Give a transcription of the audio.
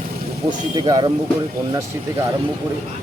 রূপশ্রী থেকে আরম্ভ করে, কন্যাশ্রী থেকে আরম্ভ করে।